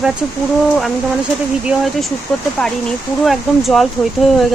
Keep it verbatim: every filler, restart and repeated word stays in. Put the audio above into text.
পাচ্ছ পুরো, আমি তোমাদের সাথে ভিডিও হয়তো শ্যুট করতে পারিনি, পুরো একদম জল থই থই হয়ে।